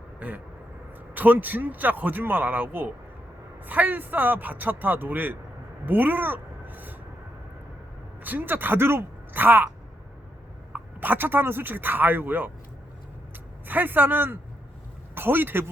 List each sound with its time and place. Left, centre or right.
0.2 s speech: right
5.8 s a sound: right
8.2 s speech: right
10.7 s speech: right
13.7 s speech: right